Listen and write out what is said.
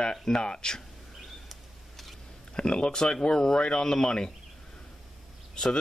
That notch. And it looks like we're right on the money. So